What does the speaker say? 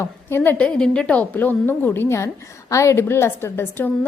എന്നിട്ട് ഇതിന്റെ ടോപ്പിൽ ഒന്നും കൂടി ഞാൻ ആ edible lustre dust ഒന്ന്